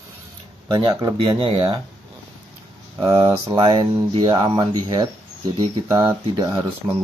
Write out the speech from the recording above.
Banyak kelebihannya ya. Selain dia aman di head, jadi kita tidak harus